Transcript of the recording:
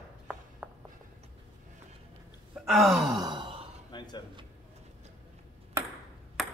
Oh. 9-7.